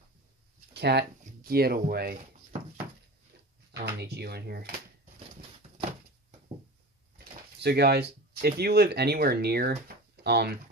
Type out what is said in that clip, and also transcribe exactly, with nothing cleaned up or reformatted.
Cat, get away. I don't need you in here. So guys, if you live anywhere near, um,